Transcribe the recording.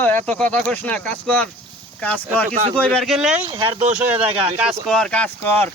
এত কথা কইস না, কাজ কর। কাজ কর, কিছু কইবার গেলেই হ্যার দোষ হয়ে যায়। কাজ কর, কাজ কর।